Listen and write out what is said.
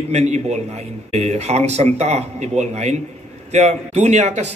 Commitment i bol ngai in, hangsan tah a i bol ngai in. Tia tunia ka